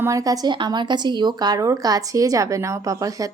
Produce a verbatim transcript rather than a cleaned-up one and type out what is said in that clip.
আমার কাছে আমার কাছে কি ও কারোর কাছে যাবে না, ও পাপার সাথে।